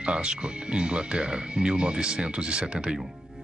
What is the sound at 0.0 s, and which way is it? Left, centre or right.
Speech, right.